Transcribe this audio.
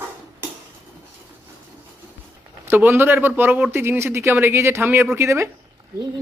তো বন্ধুরা, এরপর পরবর্তী জিনিসের দিকে আমরা এগিয়ে যাই। ঠাম্মি এরপর কি দেবে?